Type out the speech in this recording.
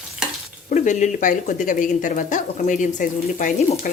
ఇప్పుడు వెల్లుల్లిపాయలు కొద్దిగా వేగిన తర్వాత ఒక మీడియం సైజు ఉల్లిపాయని ముక్కలు.